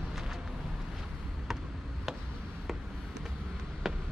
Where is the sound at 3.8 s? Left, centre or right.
Centre.